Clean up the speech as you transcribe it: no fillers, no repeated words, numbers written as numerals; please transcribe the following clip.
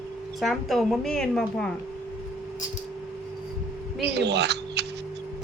สามตัวบ่มีเห็นบ่พ่อ มีอยู่ บัว บ่